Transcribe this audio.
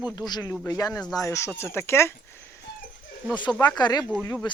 Дуже любить. Я не знаю, що це таке. Ну, собака рибу любить.